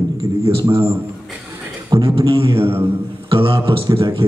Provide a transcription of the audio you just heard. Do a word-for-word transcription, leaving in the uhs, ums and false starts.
किनकि यसमा कुनै पनि कला पस्किँदाखेरि।